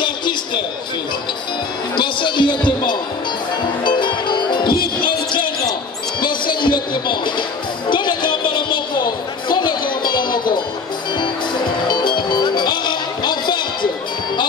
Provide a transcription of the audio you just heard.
Artistes, passez directement. Groupe Aljana, passez directement. Toleka Mbala moko, toleka Mbala moko. Afart.